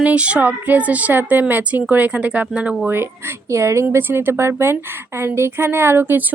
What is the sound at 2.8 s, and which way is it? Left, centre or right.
A woman's voice, right.